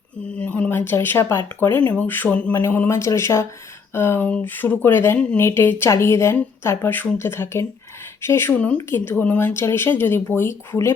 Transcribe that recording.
হনুমান চালিসা পাঠ করেন এবং মানে হনুমান চালিসা শুরু করে দেন, নেটে চালিয়ে দেন, তারপর শুনতে থাকেন। সে শুনুন, কিন্তু হনুমান চালিসা যদি বই খুলে।